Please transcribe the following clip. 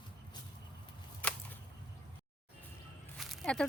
এত।